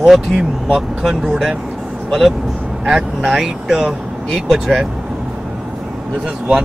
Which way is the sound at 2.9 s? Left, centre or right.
Centre.